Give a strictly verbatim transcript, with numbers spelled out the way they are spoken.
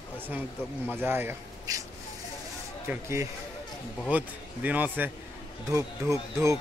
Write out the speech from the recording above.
वैसे में तो मज़ा आएगा, क्योंकि बहुत दिनों से धूप धूप धूप।